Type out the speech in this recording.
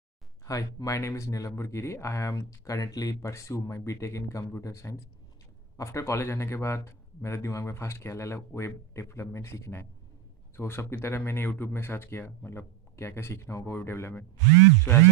Hi, my name is Nilambar Giri. I am currently pursue my BTech in computer science. After college आने के बाद मेरे दिमाग में फर्स्ट ख्याल आया वेब डेवलपमेंट सीखना है। तो सबकी तरह मैंने यूट्यूब में सर्च किया, मतलब क्या क्या सीखना होगा वेब डेवलपमेंट। सो ऐसा।